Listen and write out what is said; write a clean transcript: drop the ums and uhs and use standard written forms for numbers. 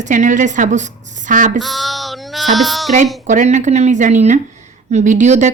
চ্যানেলটা সাবস্ক্রাইব করেন না কেন আমি জানি না। ভিডিও।